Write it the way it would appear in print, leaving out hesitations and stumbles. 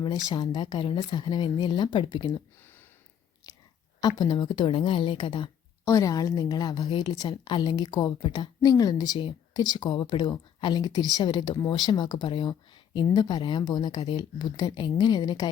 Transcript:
നമ്മളെ ശാന്ത, കരുണ, സഹനം എന്നിവയെല്ലാം പഠിപ്പിക്കുന്നു. അപ്പം നമുക്ക് തുടങ്ങാമല്ലേ കഥ? ഒരാൾ നിങ്ങളെ അവഹേളിച്ചാൽ അല്ലെങ്കിൽ കോപപ്പെട്ടാൽ നിങ്ങളെന്ത് ചെയ്യും? തിരിച്ച് കോപപ്പെടുവോ? അല്ലെങ്കിൽ തിരിച്ചവരെ മോശം വാക്ക് പറയുമോ? ഇന്ന് പറയാൻ പോകുന്ന കഥയിൽ ബുദ്ധൻ എങ്ങനെ അതിനെ